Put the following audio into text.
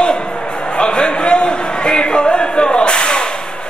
Al centro. Y para adentro.